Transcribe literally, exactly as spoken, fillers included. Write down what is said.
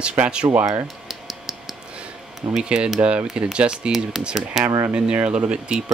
Scratch your wire. And we could, uh, we could adjust these. We can sort of hammer them in there a little bit deeper.